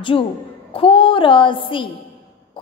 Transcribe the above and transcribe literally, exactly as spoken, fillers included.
જુ, ખુરશી.